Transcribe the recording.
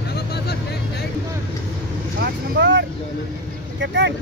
5 number captain.